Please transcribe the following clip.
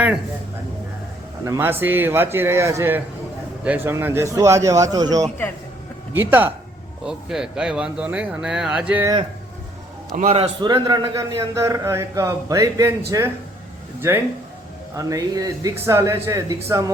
અને માસી વાંચી રહ્યા છે. જય સ્વામિનારાયણ. જય. શું આજે વાંચો છો? ગીતા. ઓકે, કઈ વાંધો નહીં. અને આજે અમારા સુરેન્દ્રનગરની અંદર એક ભાઈ બેન છે જૈન, અને એ દીક્ષા લે છે. દીક્ષા.